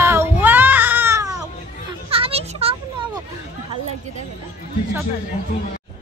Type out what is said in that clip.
Wow, আমি সব নেবো। ভালো লাগছে দেখো, সব ভালো লাগছে।